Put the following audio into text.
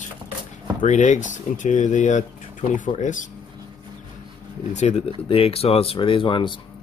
Breed eggs into the 24S. You can see that the egg size for these ones.